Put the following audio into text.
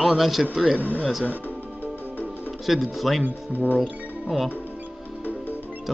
I managed to hit 3, I didn't realize that. Should have did Flame Whirl. Oh well.